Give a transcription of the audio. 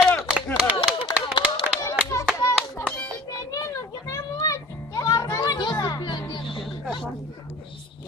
Pianino,